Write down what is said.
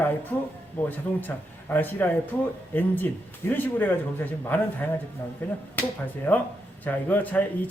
라이프 뭐 자동차, RC 라이프 엔진 이런 식으로 해가지고 검색하시면 많은 다양한 제품 나오니까요. 꼭 봐주세요. 자, 이.